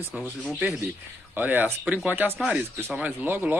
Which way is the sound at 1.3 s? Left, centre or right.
Right.